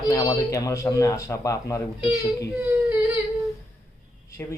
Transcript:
আপনি আমাদের ক্যামেরার সামনে আসা বা আপনার উদ্দেশ্য কি সে?